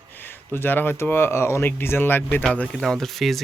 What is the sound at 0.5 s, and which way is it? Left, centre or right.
Speech, left.